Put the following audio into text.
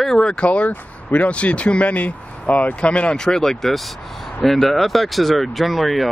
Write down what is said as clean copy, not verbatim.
Very rare color. We don't see too many come in on trade like this. And FXs are generally